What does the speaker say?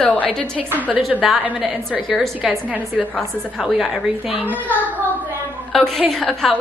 So I did take some footage of that. I'm gonna insert here so you guys can kind of see the process of how we got everything. Okay, of how